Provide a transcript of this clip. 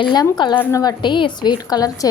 బెల్లం కలర్ను బట్టి sweet colour.